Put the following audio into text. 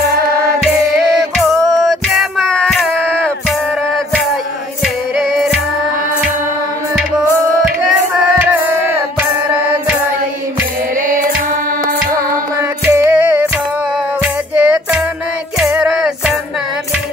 दे goes मार पर जाई मेरे राम, गोज मार पर जाई मेरे राम। के भाव जतन के रसन।